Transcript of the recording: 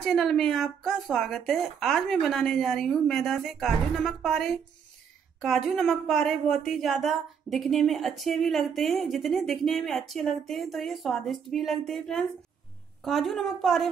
Channel में आपका स्वागत है। आज मैं बनाने जा रही हूँ मैदा से काजू नमक पारे। काजू नमक पारे बहुत ही ज़्यादा दिखने में अच्छे भी लगते हैं, जितने दिखने में अच्छे लगते हैं तो ये स्वादिष्ट भी लगते हैं फ्रेंड्स। काजू नमक पारे।